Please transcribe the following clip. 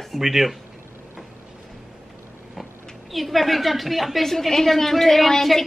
We do. You can find Big John TV on Facebook, Instagram, Twitter, and